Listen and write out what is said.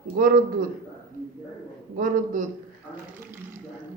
গরুর দুধ, গরুর দুধ।